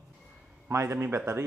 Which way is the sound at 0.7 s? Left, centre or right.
Right.